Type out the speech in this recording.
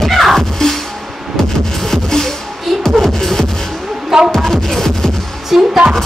Ya. Itu kau panggil cinta.